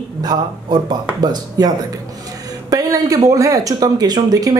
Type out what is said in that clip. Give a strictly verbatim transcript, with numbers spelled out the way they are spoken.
धा और पा, बस यहाँ तक है। पहली लाइन के बोल है अच्युतम केशवम। देखिए मैं।